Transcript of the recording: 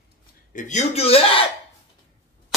If you do that,